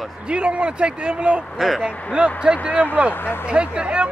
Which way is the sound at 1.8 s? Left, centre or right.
Centre.